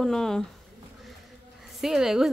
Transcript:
No. Sí, le gusta.